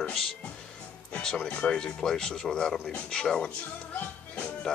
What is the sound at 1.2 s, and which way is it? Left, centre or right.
Speech, centre.